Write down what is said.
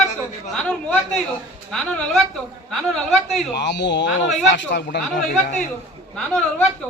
435, 440, 445, 450, 455, 460.